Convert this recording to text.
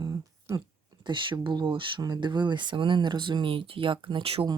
Ну, те, що було, що ми дивилися, вони не розуміють, як, на чому.